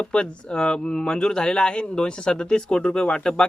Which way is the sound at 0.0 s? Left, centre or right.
Left.